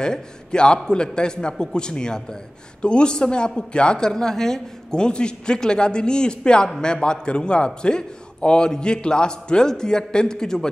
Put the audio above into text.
है कि आपको लगता है इसमें आपको कुछ नहीं आता है, तो उस समय आपको क्या करना है, कौन सी ट्रिक लगा देनी है, इस पर मैं बात करूंगा आपसे। और ये क्लास 12th या 10th के जो